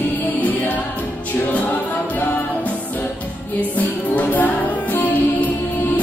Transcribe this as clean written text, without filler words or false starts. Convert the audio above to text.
Ce am acasă e singura.